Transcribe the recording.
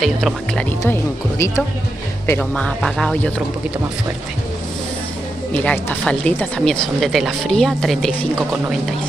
Hay otro más clarito, en crudito, pero más apagado, y otro un poquito más fuerte. Mira, estas falditas también son de tela fría, 35,95.